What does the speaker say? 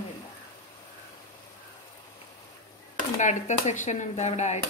നമ്മുടെ അടുത്ത സെക്ഷൻ ഇതാ ഇവിടെ.